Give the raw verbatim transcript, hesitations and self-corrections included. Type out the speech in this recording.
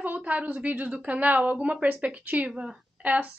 Voltar os vídeos do canal, alguma perspectiva? É a